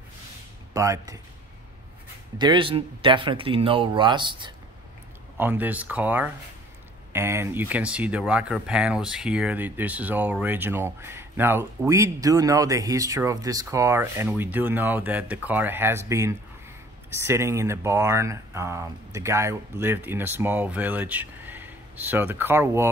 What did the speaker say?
But there is definitely no rust on this car, and you can see the rocker panels here. This is all original. Now, we do know the history of this car, and we do know that the car has been sitting in the barn. The guy lived in a small village, so the car